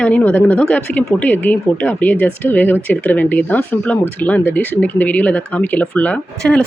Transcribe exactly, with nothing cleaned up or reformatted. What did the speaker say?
Onion வதங்கினதும் capsicum போட்டு எக்கையும் போட்டு அப்படியே ஜஸ்ட்டு வேக வச்சு எடுத்துட வேண்டியது தான். சிம்பிளாக முடிச்சிடலாம் இந்த டிஷ். இன்றைக்கி இந்த வீடியோவில் இதை காமிக்கல ஃபுல்லாக. சேனலை.